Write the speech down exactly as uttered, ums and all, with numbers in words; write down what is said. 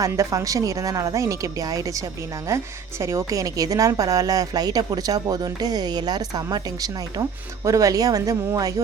அந்த ஃபங்க்ஷன் இருந்தனால தான் இன்றைக்கி இப்படி ஆயிடுச்சு அப்படின்னாங்க. சரி ஓகே, எனக்கு எதுனாலும் பரவாயில்ல, ஃப்ளைட்டை பிடிச்சா போதுன்ட்டு எல்லோரும் செம்ம டென்ஷன் ஆகிட்டோம். ஒரு வழியாக வந்து மூவ் ஆகி.